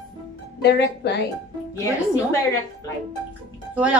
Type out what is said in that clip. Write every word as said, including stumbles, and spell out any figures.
Direct flight. Galing, Yes, yung no? direct flight. So, wala.